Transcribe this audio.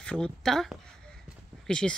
Frutta. Qui ci